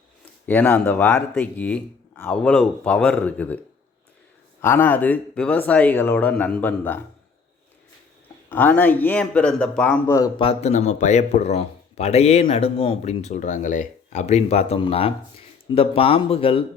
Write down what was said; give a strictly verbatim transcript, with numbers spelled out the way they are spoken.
ஏன்னா அந்த வார்த்தைக்கு அவ்வளவு பவர் இருக்குது. ஆனால் அது விவசாயிகளோட நண்பன் தான். ஆனால் ஏன் பிற இந்த பாம்பை பார்த்து நம்ம பயப்படுறோம், படையே நடுங்கும் அப்படின்னு சொல்கிறாங்களே அப்படின்னு பார்த்தோம்னா, இந்த பாம்புகள்.